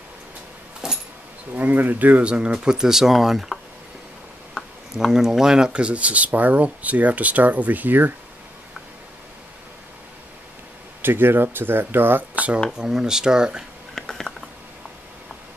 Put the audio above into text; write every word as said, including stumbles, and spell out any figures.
So what I'm gonna do is I'm gonna put this on, and I'm gonna line up because it's a spiral, so you have to start over here to get up to that dot. So I'm gonna start.